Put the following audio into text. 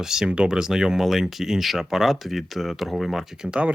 Всім добре знайомий маленький інший апарат від торгової марки Кентавр.